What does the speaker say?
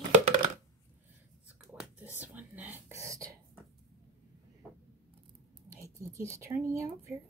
Let's go with this one next. I think it's turning out very